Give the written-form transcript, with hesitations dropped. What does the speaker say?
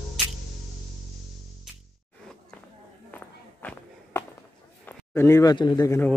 নির্বাচনে দেখেন।